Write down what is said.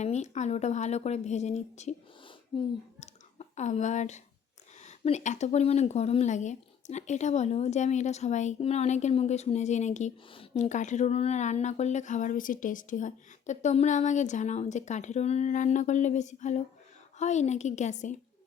আমি আলুটা ভালো করে ভেজে নিচ্ছি। আবার মানে এত পরিমাণে গরম লাগে। আর এটা বলো যে আমি এটা সবাই মানে অনেকের মুখে শুনেছি নাকি কাঠের উনুনে রান্না করলে খাবার বেশি টেস্টি হয়। তো তোমরা আমাকে জানাও যে কাঠের উনুনে রান্না করলে বেশি ভালো হয় নাকি গ্যাসে?